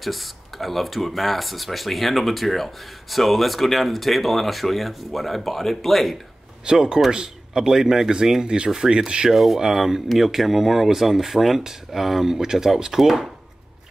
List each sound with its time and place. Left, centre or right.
0.0 s speech: centre
6.6 s rub: right
7.1 s speech: centre
8.9 s rub: right
9.3 s speech: centre